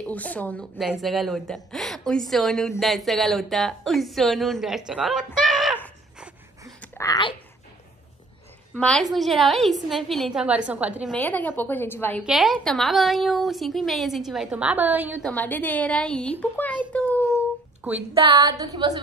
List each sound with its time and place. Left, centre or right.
0.0 s a woman's voice: centre
1.0 s speech: centre
7.0 s speech: left
8.7 s a woman's voice: centre
9.1 s speech: centre
10.4 s a woman's voice: centre
11.1 s a woman's voice: left
12.3 s speech: centre
14.6 s a woman's voice: centre
15.3 s a woman's voice: left
17.8 s a sound: centre
18.3 s a sound: right